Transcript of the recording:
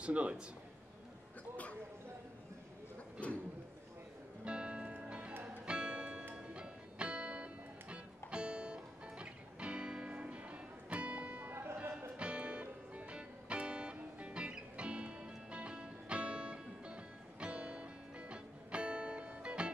Tonight.